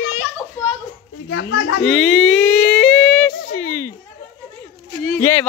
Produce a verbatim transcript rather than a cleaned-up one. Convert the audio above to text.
Ele quer apagar. Ixi! E aí,